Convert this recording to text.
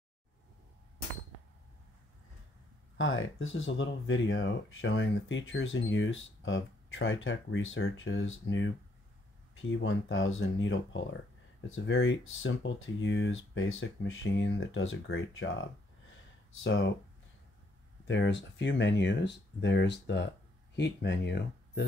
Hi, this is a little video showing the features and use of TriTek Research's new P1000 needle puller. It's a very simple to use basic machine that does a great job. So there's a few menus. There's the heat menu.